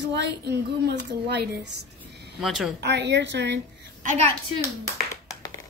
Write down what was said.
Light and Guma's the lightest. My turn. All right, your turn. I got two.